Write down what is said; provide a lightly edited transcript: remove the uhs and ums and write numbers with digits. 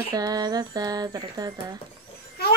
Da, da, da, da, da, da.